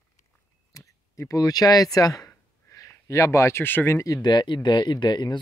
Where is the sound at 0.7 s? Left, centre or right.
Left.